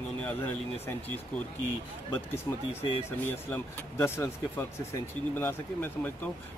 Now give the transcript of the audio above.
उन्होंने अजहर अली ने century score की, बदकिस्मती से समी असलम 10 रन के फ़र्क से सेंचुरी नहीं बना सके। मैं समझता हूँ।